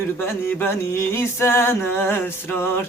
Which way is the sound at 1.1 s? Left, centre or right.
Left.